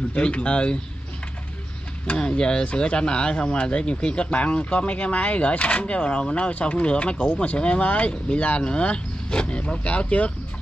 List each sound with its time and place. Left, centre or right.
0.1 s speech: left
2.0 s speech: centre